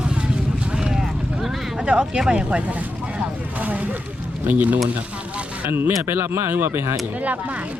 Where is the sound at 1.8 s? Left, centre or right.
Right.